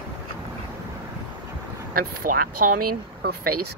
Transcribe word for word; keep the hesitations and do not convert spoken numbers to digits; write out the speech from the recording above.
I'm flat palming her face.